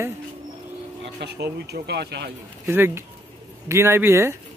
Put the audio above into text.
একটা সবুজ চোখা আছে। इसमें ग्रीन आई भी है।